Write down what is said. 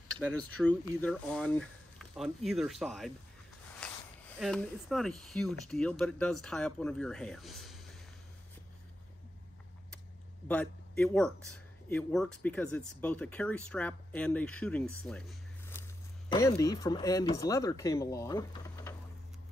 That is true either on either side. And it's not a huge deal, but it does tie up one of your hands. But it works. It works because it's both a carry strap and a shooting sling. Andy from Andy's Leather came along.